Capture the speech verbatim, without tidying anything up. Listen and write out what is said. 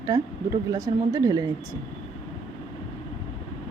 দুটো গ্লাসের মধ্যে ঢেলে নিচ্ছি।